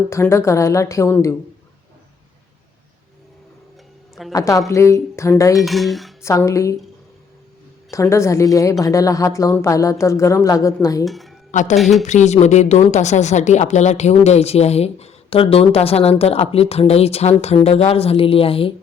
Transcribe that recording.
थंड करायला ठेवून देऊ. आता आपली थंडाई ही चांगली थंड झालेली आहे. भांड्याला हात लावून पाहिला तर गरम लागत नाही. आता ही फ्रीजमध्ये 2 तासासाठी आपल्याला ठेवून द्यायची आहे. तर 2 तासानंतर आपली थंडाई छान थंडगार झालेली आहे.